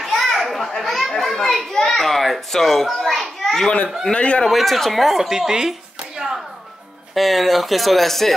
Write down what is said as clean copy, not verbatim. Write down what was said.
All right, so you want to? No, you got to wait till tomorrow, Titi. And okay, so that's it.